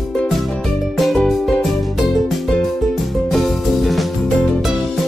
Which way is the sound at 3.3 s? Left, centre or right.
Centre.